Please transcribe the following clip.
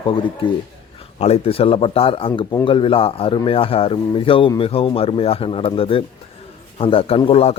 பகுதிக்கு அழைத்து செல்லப்பட்டார். அங்கு பொங்கல் விழா அருமையாக மிகவும் மிகவும் அருமையாக நடந்தது. அந்த கண்கொள்ளா.